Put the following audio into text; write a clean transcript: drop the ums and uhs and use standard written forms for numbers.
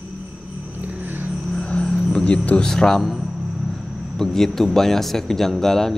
Begitu seram, begitu banyak sekali kejanggalan.